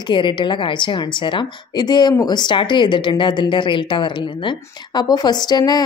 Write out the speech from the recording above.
കയറിയിട്ടുള്ള കാഴ്ച കാണിച്ചു തരാം. ഇത് സ്റ്റാർട്ട് ചെയ്തിട്ടുണ്ട് അതിന്റെ റെയിൽ ടവറിൽ നിന്ന്. അപ്പോൾ ഫസ്റ്റ് തന്നെ.